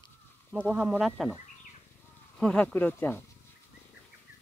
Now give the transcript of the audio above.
もうご飯もらったの。ほら、クロちゃん。